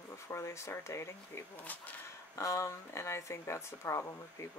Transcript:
before they start dating people. And I think that's the problem with people.